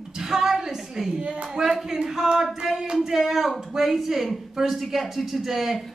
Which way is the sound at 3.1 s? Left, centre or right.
Centre.